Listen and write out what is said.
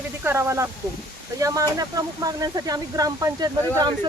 विधी करावा लागतो. तर या मागण्या, प्रमुख मागण्यांसाठी आम्ही ग्रामपंचायतमध्ये ग्रामसभा.